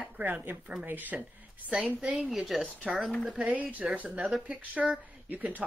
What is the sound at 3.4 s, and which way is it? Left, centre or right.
Speech, right.